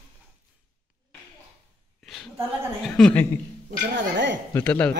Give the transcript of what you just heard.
उतरला का नाही? नाही. उतरला का नाही? उतरला.